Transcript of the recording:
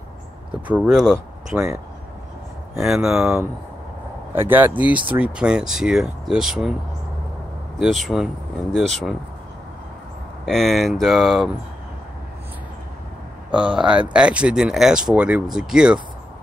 The Perilla plant. And I got these three plants here. This one, this one, and this one. And I actually didn't ask for it. It was a gift.